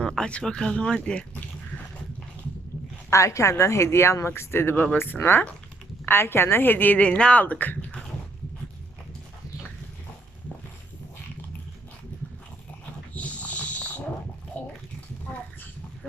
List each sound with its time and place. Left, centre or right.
0.0 s speech: centre
3.1 s a woman's voice: left
13.1 s a sound: centre